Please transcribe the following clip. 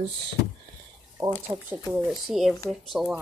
All types of glitter. See, it rips a lot.